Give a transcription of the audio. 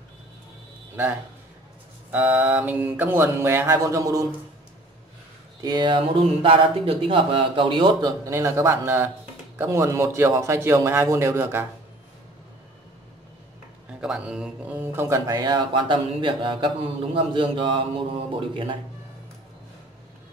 Đây, mình cấp nguồn 12V cho module. Thì module chúng ta đã được tích hợp cầu diode rồi, cho nên là các bạn cấp nguồn một chiều hoặc xoay chiều 12V đều được cả. Các bạn cũng không cần phải quan tâm đến việc cấp đúng âm dương cho bộ điều khiển này.